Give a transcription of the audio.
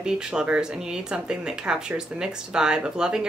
Beach lovers and you need something that captures the mixed vibe of loving